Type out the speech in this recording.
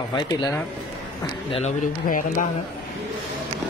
ไฟติดแล้วนะครับ เดี๋ยวเราไปดูผู้แพ้กันบ้างนะ